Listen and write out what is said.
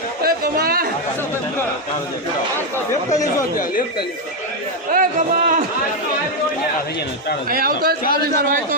એ કમા, 4100 છે, 4100. એ કમા, અહીંયા આવતો.